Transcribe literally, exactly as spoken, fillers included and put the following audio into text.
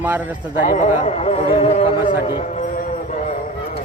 मार्गस्थ झाली बघा पुढील मुक्कामासाठी.